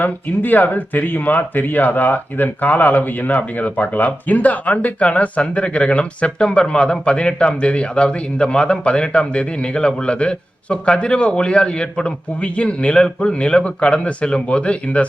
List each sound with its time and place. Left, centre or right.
0.0 s speech: left